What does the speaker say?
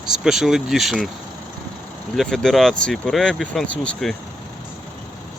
Special Edition для Федерації по регбі французької.